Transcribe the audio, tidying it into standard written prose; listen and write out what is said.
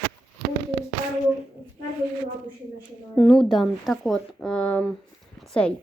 Потім з першої ратуші починає. Ну да, так от, цей.